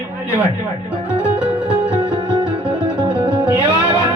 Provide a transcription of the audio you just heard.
કહેવાય. એવા.